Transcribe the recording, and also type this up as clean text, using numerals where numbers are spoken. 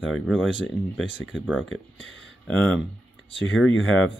I realized it and basically broke it. So here you have